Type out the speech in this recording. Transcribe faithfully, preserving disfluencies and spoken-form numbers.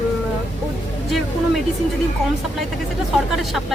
ও যে কোনো মেডিসিন যদি কম সাপ্লাই থাকে, সেটা সরকারের সাপ্লাই।